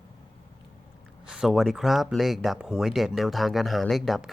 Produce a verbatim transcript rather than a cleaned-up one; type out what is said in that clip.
สวัสดีครับ เลขดับหวยเด็ดแนวทางการหาเลขดับ